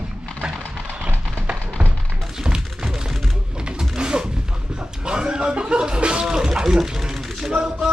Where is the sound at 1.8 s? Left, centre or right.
Right.